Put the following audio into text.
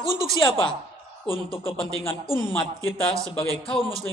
Untuk siapa? Untuk kepentingan umat kita sebagai kaum muslimin.